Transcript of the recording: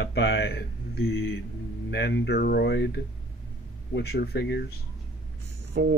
By the Nendoroid Witcher figures. 4.